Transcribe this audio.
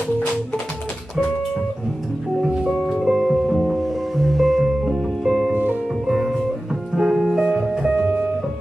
(no speech)